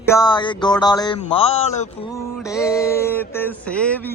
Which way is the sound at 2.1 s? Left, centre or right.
Centre.